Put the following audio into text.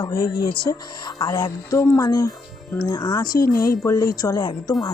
হয়ে গিয়েছে। আর একদম মানে আঁচই নেই বললেই চলে, একদম।